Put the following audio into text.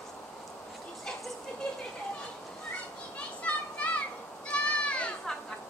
Ei saa.